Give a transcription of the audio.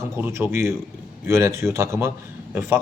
Kurdu, çok iyi yönetiyor takımı.